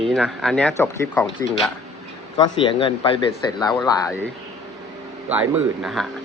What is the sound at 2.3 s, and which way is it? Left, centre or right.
Speech, centre.